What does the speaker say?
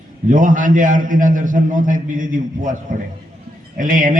જો સાંજે આરતીના દર્શન ન થાય તો બીજે દી ઉપવાસ પડે. એટલે એને.